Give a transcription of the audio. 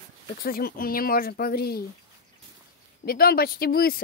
И, кстати, мне можно по грязи. Бетон почти высох.